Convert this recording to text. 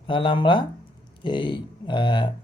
তাহলে আমরা এই